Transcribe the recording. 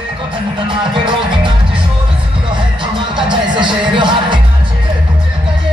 धनधना के रोगी नाचे, शोर सुन लो है धमाका जैसे शेर हाथी नाचे।